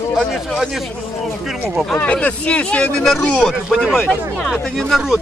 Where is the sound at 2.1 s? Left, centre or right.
Left.